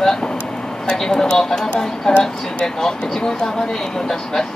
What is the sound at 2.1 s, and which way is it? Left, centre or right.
Speech, left.